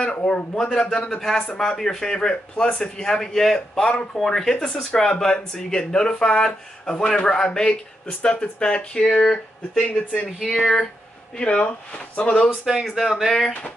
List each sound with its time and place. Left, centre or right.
0.0 s a man's voice: left
0.6 s speech: centre
10.4 s speech: centre
11.3 s a man's voice: left
12.6 s speech: centre